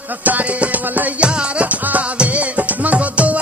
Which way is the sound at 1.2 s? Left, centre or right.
Right.